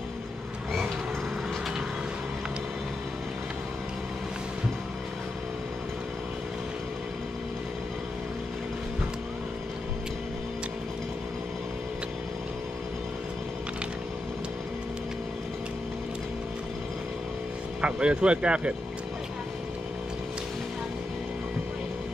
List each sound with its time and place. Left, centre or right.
17.8 s speech: right